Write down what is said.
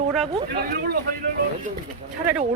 오라고? 차라리.